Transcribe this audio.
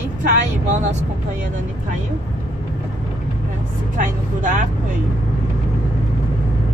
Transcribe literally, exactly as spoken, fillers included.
Cai igual nosso companheiro ali caiu, né? Se cai no buraco e...